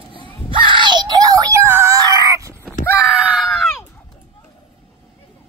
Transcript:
Hi, New York! Hi!